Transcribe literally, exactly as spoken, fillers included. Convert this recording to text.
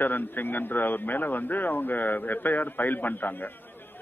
சரண் சிங்ன்ற அவர் மேல வந்து அவங்க எஃப்ஐஆர் ஃபைல் பண்ணிட்டாங்க.